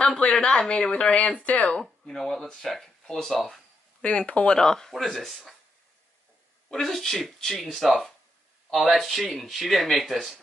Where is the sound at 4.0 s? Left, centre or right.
Left.